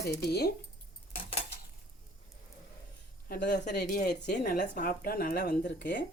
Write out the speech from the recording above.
Ready. அடை dosa ready ஆயிடுச்சு. நல்லா சாப்பிட்டா நல்லா வந்திருக்கு.